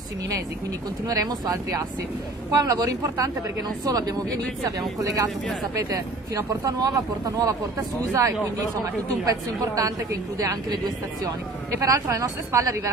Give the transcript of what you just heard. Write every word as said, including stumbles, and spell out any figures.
Mesi, quindi continueremo su altri assi. Qua è un lavoro importante perché non solo abbiamo Via Nizza, abbiamo collegato, come sapete, fino a Porta Nuova, Porta Nuova, Porta Susa, e quindi insomma è tutto un pezzo importante che include anche le due stazioni. E peraltro alle nostre spalle arriverà